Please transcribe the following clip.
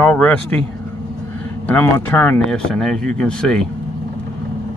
All rusty, and I'm going to turn this, and as you can see,